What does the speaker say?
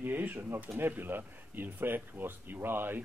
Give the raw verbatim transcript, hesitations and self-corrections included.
Radiation of the nebula, in fact, was derived.